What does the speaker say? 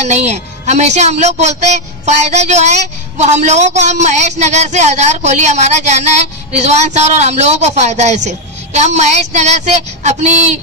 नहीं है। हमेशा हम लोग बोलते हैं फायदा जो है वो हम लोगों को, हम महेश नगर से 1000 खोली हमारा जाना है रिजवान सर, और हम लोगों को फायदा है सिर्फ कि हम महेश नगर से अपनी।